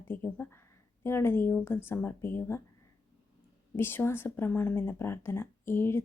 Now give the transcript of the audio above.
പ്രാർത്ഥിക്കുക. നിങ്ങളുടെ നിയോഗം സമർപ്പിക്കുക. വിശ്വാസ പ്രമാണം എന്ന പ്രാർത്ഥന 7.